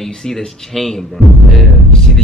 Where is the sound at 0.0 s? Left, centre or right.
Centre.